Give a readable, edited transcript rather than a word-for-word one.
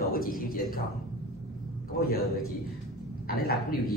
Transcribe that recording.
Độ của chị khi chị đánh con? Có bao giờ chị anh ấy làm cái điều gì?